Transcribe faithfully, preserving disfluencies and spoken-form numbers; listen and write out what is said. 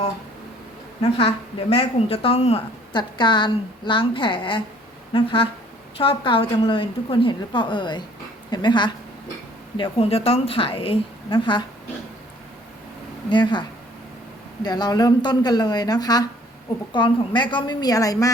นะคะ เดี๋ยวแม่คงจะต้องจัดการล้างแผลนะคะ ชอบเกาจังเลยทุกคนเห็นหรือเปล่าเอ่ย เห็นไหมคะ เดี๋ยวคงจะต้องไถนะคะ เนี่ยค่ะ เดี๋ยวเราเริ่มต้นกันเลยนะคะ อุปกรณ์ของแม่ก็ไม่มีอะไรมาก